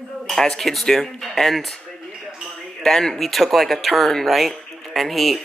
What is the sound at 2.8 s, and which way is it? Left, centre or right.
Speech, centre.